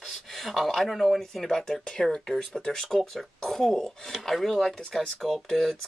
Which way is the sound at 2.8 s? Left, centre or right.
Centre.